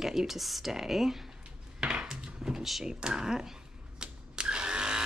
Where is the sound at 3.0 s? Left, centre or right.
Right.